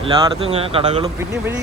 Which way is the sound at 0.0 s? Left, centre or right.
Right.